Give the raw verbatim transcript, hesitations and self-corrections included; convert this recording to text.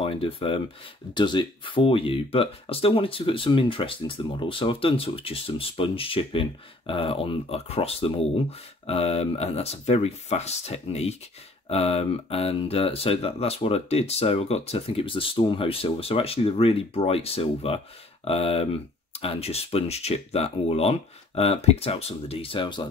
Kind of um, does it for you. But I still wanted to put some interest into the model, so I've done sort of just some sponge chipping uh, on across them all, um, and that's a very fast technique. Um, and uh, so that, that's what I did. So I got to, I think it was the Stormhost silver, so actually the really bright silver, um, and just sponge chipped that all on. Uh, picked out some of the details like